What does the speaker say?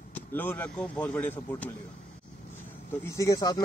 Lower back को बहुत बढ़िया सपोर्ट मिलेगा। तो इसी के साथ में।